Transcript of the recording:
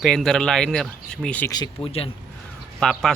Fender liner, sumisiksik po dyan.